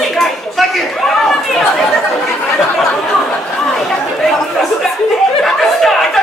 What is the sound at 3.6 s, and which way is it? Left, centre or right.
Chatter, centre.